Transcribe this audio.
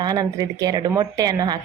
ಆನಂತರ ಇದಕ್ಕೆ 2 ಮೊಟ್ಟೆಯನ್ನು ಹಾಕಿ.